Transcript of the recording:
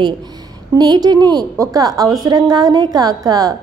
నీటిని ఒక అవసరంగానే కాక.